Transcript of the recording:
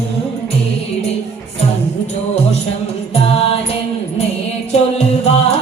വീടിൽ സന്തോഷം താനെന്നേ ചൊൽവാ.